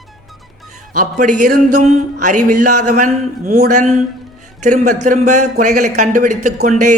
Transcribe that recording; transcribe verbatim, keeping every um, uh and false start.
அப்படி இருந்தும் அறிவில்லாதவன், மூடன், திரும்ப திரும்ப குறைகளை கண்டுபிடித்து கொண்டே.